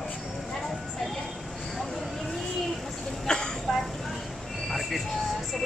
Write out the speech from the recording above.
Nah, itu saja. Mobil ini masih peninggalan Bupati. Arifin.